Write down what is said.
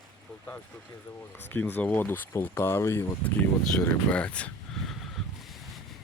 Полтавського кінзаводу. З кінзаводу з Полтави, і от такий от жеребець.